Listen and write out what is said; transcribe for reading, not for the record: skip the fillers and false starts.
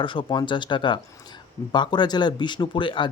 1250 টাকা। বাঁকুড়া জেলার বিষ্ণুপুরে আজ।